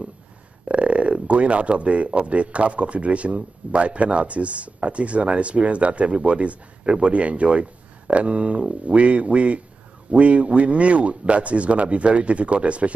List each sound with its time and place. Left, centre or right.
0.7 s speech: right